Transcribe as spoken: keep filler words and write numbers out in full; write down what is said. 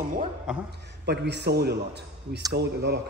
More, Uh-huh. but we sold a lot. We sold a lot of.